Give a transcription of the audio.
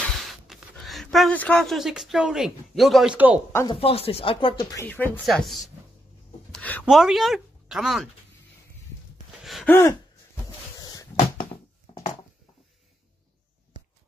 Bowser's castle's exploding! You guys go! I'm the fastest. I grabbed the princess. Wario? Come on.